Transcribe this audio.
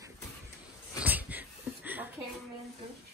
My cameraman's gonna.